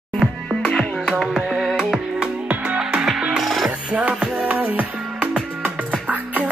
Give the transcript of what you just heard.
Hands on me. Let's not play. I can.